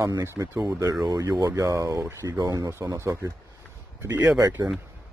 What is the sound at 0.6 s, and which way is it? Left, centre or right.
Speech, right.